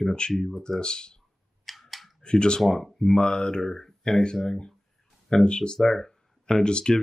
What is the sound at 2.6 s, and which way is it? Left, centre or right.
Speech, centre.